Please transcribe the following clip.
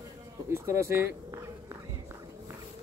तो इस तरह से।